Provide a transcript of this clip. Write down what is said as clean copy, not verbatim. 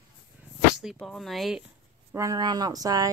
Sleep all night, run around outside.